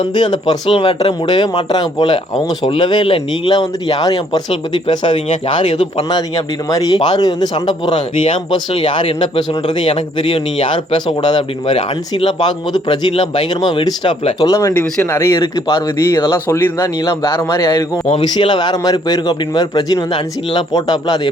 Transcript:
வந்து அந்த பர்சனல் மேட்டரை முடவே மாட்டுறாங்க போல. அவங்க சொல்லவே இல்லை, நீங்களா வந்துட்டு யாரும் என் பர்சனல் பத்தி பேசாதீங்க, யாரும் எதுவும் பண்ணாதீங்க அப்படின்னு மாதிரி பார்வதி வந்து சண்டை போடுறாங்க. இது என் பர்சனல், யார் என்ன பேசணுன்றது எனக்கு தெரியும், நீங்க யாரும் பேசக்கூடாது அப்படின்னு மாதிரி. அன்சீன்லாம் பார்க்கும்போது பிரஜின்லாம் பயங்கரமா வெடிச்சிட்டாப்ல. சொல்ல வேண்டிய விஷயம் நிறைய இருக்கு பார்வதி, இதெல்லாம் சொல்லியிருந்தா நீ எல்லாம் வேற மாதிரி ஆயிருக்கும், உன் விஷயம் எல்லாம் வேற மாதிரி போயிருக்கும் அப்படின்னு மாதிரி பிரஜின் வந்து அன்சீன்லாம் போட்டாப்ல. அது.